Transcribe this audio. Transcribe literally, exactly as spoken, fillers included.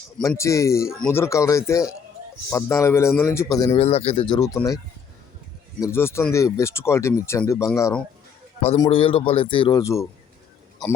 మంచి ముదురు కలర్ అయితే పద్నాలుగు వేల ఎనిమిది నుంచి పదిహేను వేల దాకా అయితే జరుగుతున్నాయి. మీరు చూస్తుంది బెస్ట్ క్వాలిటీ మిర్చి అండి, బంగారం. పదమూడు వేల రూపాయలు అయితే ఈరోజు.